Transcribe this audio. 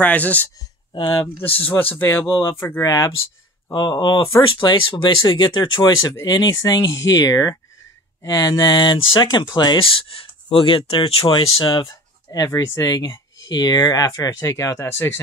Prizes. This is what's available up for grabs. First place will basically get their choice of anything here. And then second place will get their choice of everything here after I take out that 6.